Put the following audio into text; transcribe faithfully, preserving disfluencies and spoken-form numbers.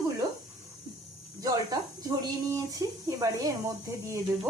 গুলো জলটা ঝরিয়ে নিয়েছি। এবারে এর মধ্যে দিয়ে দেব।